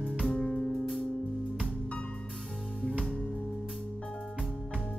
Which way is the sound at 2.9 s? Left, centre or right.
Left.